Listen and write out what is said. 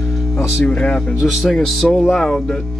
I'll see what happens. This thing is so loud that